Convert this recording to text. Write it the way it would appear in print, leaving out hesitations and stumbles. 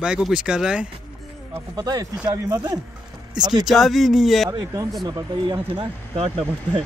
भाई को कुछ कर रहा है। आपको पता है इसकी चाबी मत है, इसकी चाबी नहीं है। अब एक काम करना पड़ता है, यहाँ से ना काटना पड़ता है।